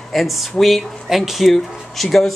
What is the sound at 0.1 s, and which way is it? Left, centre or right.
Speech, centre.